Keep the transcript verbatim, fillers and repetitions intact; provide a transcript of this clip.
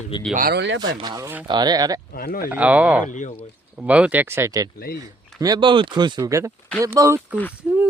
Video. મારો લે ભાઈ, મારો. અરે અરે. આનો લ્યો. ઓ. લ્યો ભાઈ. बहुत एक्साइटेड. લઈ લ્યો. मैं बहुत खुश हूँ કે. मैं बहुत खुश हूँ.